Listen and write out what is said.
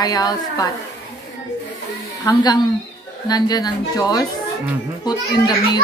Trials, but hanggang nandyan ang Diyos, put in the middle.